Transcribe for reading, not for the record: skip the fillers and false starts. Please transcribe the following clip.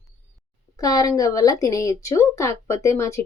కారం గవ్వలా తినేయచ్చు. కాకపోతే మా